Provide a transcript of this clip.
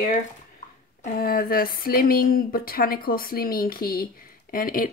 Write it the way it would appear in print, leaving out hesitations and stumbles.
Here, the Slimming Botanical Slimming Key, and it